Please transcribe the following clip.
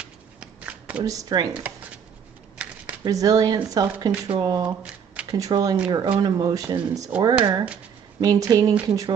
What is strength? Resilience, self-control, controlling your own emotions, or maintaining control.